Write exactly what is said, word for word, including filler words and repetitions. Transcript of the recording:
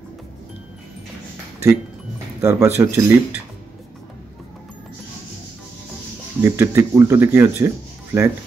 ঠিক তার পাশে হচ্ছে লিফট। লিফটের ঠিক উল্টো দিকে হচ্ছে ফ্ল্যাট।